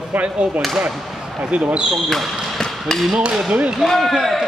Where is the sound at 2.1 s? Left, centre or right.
Centre.